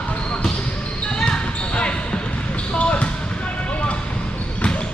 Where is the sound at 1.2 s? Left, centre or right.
Left.